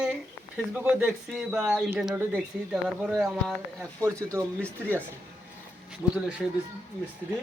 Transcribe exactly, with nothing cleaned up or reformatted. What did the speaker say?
ফেসবুকেও দেখছি বা ইন্টারনেটও দেখছি, দেখার পরে আমার এক পরিচিত মিস্ত্রি আছে বোতলের, সেই মিস্ত্রি।